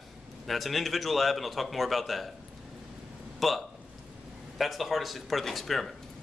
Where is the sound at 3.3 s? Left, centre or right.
Centre.